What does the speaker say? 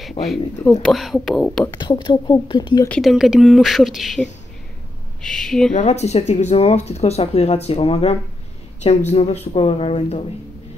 ვაიმე დედა. ოპა, ოპა, ოპა, გთხოვ, გთხოვ, გთხოვ, გადი აქედან, გადი მოშორდი შენ. შენ. რაღაც ისეთი გრძნობა მაქვს, თითქოს აქ ვიღაც იყო, მაგრამ ჩემ გრძნობებს უკვე ვეღარ ვენდობი.